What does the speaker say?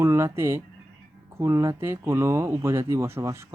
খুলনাতে কোনো উপজাতি বসবাস।